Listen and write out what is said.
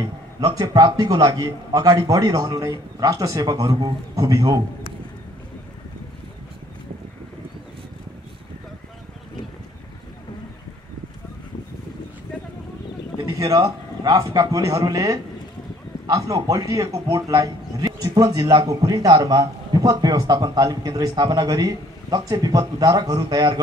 लक्ष्य प्राप्तिको लागि अगाडि बढिरहनु नै राष्ट्रसेवकहरूको खुबी हो। यतिखेर राफ्टका टोलीहरूले आफ्नो पल्टिएको बोटलाई चितवन जिल्लाको पुरिन्टारमा विपद व्यवस्थापन तालिम केन्द्र स्थापना गरी दक्ष विपद उद्धारकहरू तयार।